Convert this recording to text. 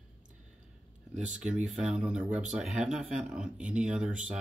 This can be found on their website. Have not found on any other site.